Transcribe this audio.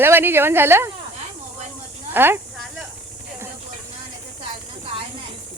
झालं वहिनी, जेवण झालं? आ?